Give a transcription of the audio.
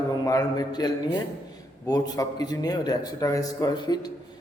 এবং মাল মেটেরিয়াল নিয়ে, বোর্ড সব কিছু নিয়ে ওটা 100 টাকা স্কোয়ার ফিট।